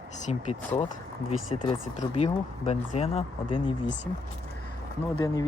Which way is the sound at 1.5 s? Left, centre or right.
Left.